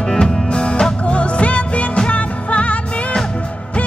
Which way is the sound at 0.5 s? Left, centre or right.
Left.